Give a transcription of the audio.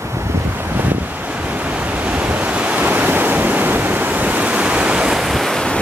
(no speech)